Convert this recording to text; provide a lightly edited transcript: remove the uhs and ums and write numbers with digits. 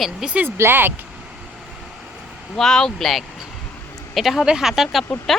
This is black, wow black. এটা হবে হাতার কাপড়টা।